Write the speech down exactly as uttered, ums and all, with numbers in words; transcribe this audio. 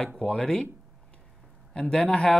quality. And then I have